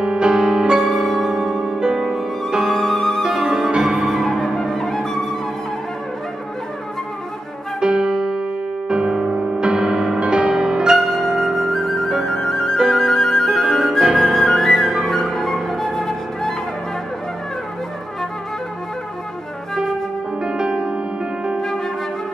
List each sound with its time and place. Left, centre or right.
0.0 s music: centre
0.7 s music: centre
1.8 s music: centre
2.0 s music: centre
3.7 s music: centre
4.0 s music: centre
7.8 s music: right
11.0 s flute: centre
12.7 s flute: centre
20.4 s music: right